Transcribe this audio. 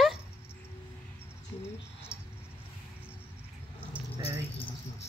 Te dijimos no.